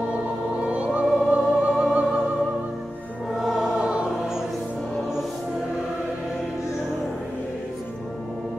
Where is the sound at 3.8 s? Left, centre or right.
Centre.